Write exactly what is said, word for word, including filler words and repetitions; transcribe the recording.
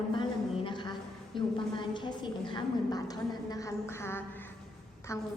บ้านหลังนี้นะคะ อยู่ประมาณแค่ สี่ถึงห้าหมื่นบาทเท่านั้นนะคะ ลูกค้า ทาง